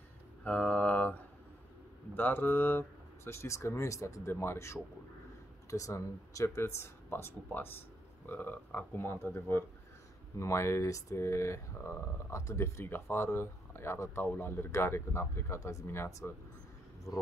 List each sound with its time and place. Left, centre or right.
0.4 s mantra: centre
2.1 s speech: left